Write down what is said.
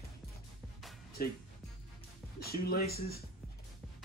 Take the shoelaces.